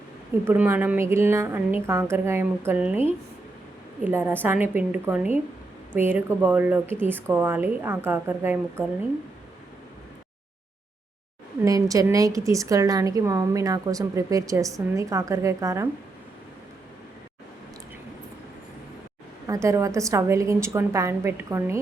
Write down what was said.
ఇప్పుడు మనం మిగిలిన అన్ని కాకరకాయ ముక్కల్ని ఇలా రసాన్ని పిండుకొని వేరొక బౌల్లోకి తీసుకోవాలి ఆ కాకరకాయ ముక్కల్ని. నేను చెన్నైకి తీసుకెళ్ళడానికి మా మమ్మీ నా కోసం ప్రిపేర్ చేస్తుంది కాకరకాయ కారం. ఆ తర్వాత స్టవ్ వెలిగించుకొని ప్యాన్ పెట్టుకొని.